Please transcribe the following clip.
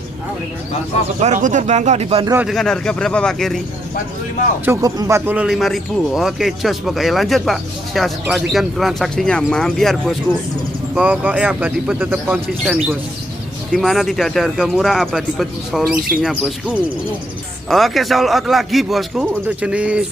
Perkutut Bangkok dibanderol dengan harga berapa Pak Geri? 45. Cukup 45.000. Oke, jos pokoknya. Lanjut Pak. Saya lanjutkan transaksinya. Mambiar bosku. Pokoknya Abadi Bird tetap konsisten bos. Dimana tidak ada harga murah, Abadi Bird solusinya bosku. Oke, sold out lagi bosku untuk jenis.